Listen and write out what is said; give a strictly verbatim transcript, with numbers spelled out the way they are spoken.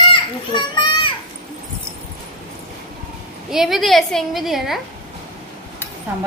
रुक रुक. ये भी दिया, सेंग भी दिया ना. सांबार.